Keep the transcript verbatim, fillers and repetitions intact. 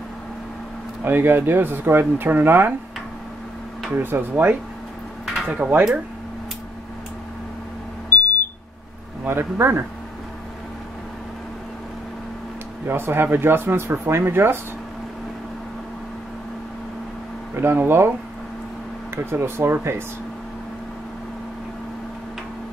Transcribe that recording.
All you gotta do is just go ahead and turn it on. Here it says light. Take a lighter and light up your burner. You also have adjustments for flame adjust. Go down to low, cooks at a slower pace.